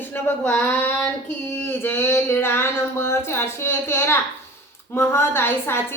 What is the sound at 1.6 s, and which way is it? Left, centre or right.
A woman's voice, left.